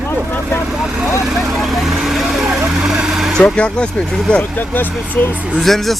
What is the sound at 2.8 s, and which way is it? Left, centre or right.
Vehicle, centre.